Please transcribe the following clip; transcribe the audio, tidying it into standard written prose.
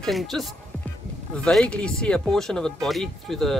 Can just vaguely see a portion of its body through the